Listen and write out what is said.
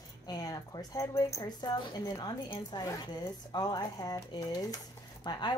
And of course Hedwig herself. And then on the inside of this, all I have is my eye.